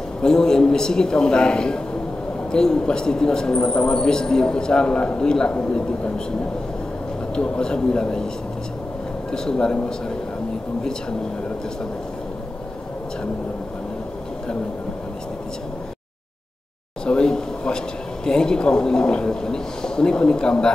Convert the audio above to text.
कैयौँ एम्बेसीकै कामदारहरू कै उपस्थितिमा संलग्नतामा बेचिदिएको, 4 लाख 2 लाखमा बेचिदिएको हामी सुन्यौँ। त्यो अझ पीडादायी स्थिति छ। त्यसको बारेमा सर हामी गम्भीर छानबिन गरेर त्यस्ता व्यक्तिहरूलाई छानबिन गर्नुपर्ने, कारवाही गर्नुपर्ने स्थिति छ। सबै कस्ट त्यहीँकै कम्पनीले बेचेर पनि कुनै पनि कामदार।